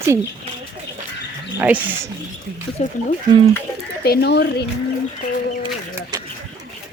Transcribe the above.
Ice. ಪೆನೋರಿನ್.